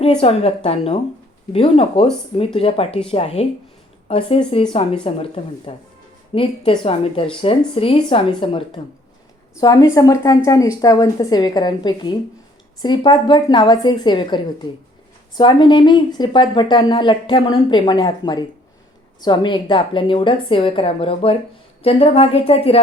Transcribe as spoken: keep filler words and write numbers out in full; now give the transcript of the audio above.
प्रिय स्वामी भक्तांनो, भिवू नकोस, मी तुझ्या पाठीशी आहे, असे श्री स्वामी समर्थ म्हणतात. नित्य स्वामी दर्शन, श्री स्वामी समर्थ. स्वामी समर्थांच्या निष्ठावंत सेवेकरांपैकी श्रीपाद भट नावाचे एक सेवेकरी होते. स्वामी नेहमी श्रीपाद भटांना लठ्ठ्या म्हणून प्रेमाने हाक मारीत. स्वामी एकदा आपल्या निवडक सेवेकरांबरोबर चंद्रभागेच्या तीरा.